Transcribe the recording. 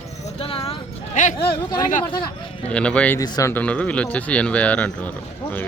85 ఇస్తా అంటున్నారు, వీళ్ళు వచ్చేసి 86 అంటున్నారు.